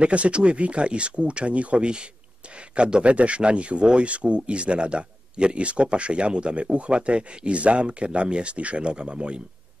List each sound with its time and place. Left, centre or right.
0.0 s speech: right